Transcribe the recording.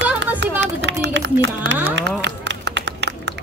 한 번씩만 부탁드리겠습니다.